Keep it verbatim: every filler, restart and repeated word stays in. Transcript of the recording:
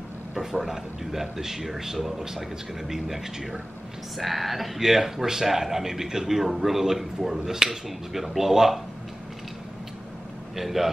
prefer not to do that this year, so it looks like it's gonna be next year. Sad. Yeah, we're sad. I mean, because we were really looking forward to this. This one was gonna blow up. And, uh,